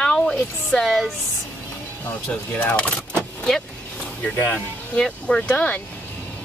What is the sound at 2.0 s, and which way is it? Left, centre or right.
Speech, left.